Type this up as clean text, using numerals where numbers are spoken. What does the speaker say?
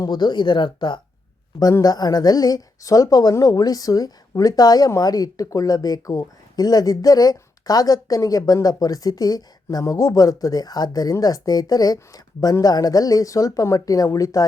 ಎಂಬುದು ಇದರರ್ಥ. ಬಂದ ಹಣದಲ್ಲಿ ಸ್ವಲ್ಪವನ್ನು ಉಳಿಸಿ ಉಳಿತಾಯ ಮಾಡಿ ಇಟ್ಟುಕೊಳ್ಳಬೇಕು. ಇಲ್ಲದಿದ್ದರೆ ಕಾಗಕ್ಕನಿಗೆ ಬಂದ ಪರಿಸ್ಥಿತಿ ನಮಗೂ ಬರುತ್ತದೆ. ಆದ್ದರಿಂದ ಸ್ನೇಹಿತರೆ, ಬಂದ ಹಣದಲ್ಲಿ ಸ್ವಲ್ಪ ಮಟ್ಟಿನ ಉಳಿತಾಯ.